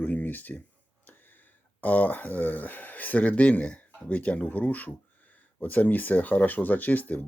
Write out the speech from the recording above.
Місці. А з середини витягнув грушу. Оце місце я хорошо зачистив.